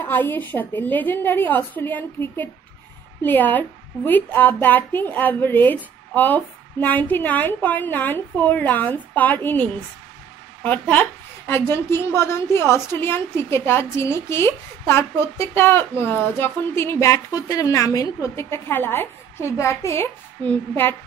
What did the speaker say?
I এর সাথে। Legendary Australian cricket player with a batting average of 99.94 runs per innings. অর্থাৎ একজন কিংবদন্তি অস্ট্রেলিয়ান ক্রিকেটার, যিনি কি তার প্রত্যেকটা, যখন তিনি ব্যাট করতে নামেন প্রত্যেকটা খেলায়, সেই ব্যাট।